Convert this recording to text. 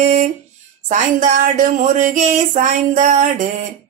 சாய்ந்தாடு முருகே சாய்ந்தாடு.